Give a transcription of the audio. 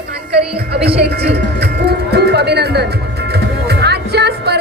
मानकरी अभिषेकजी, खूप खूप अभिनंदन. आजच्या.